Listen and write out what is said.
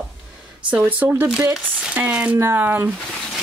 So it's all the bits and.